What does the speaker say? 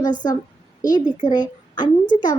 ദിവസം ഈ ദിക്റ് 5 തവണ.